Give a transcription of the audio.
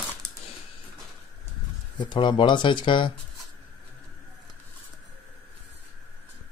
ये थोड़ा बड़ा साइज का है।